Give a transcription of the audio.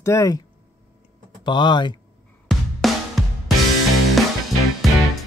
Day. Bye.